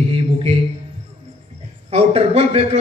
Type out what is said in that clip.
ही bouquet. अहो, टरफल फेकलं।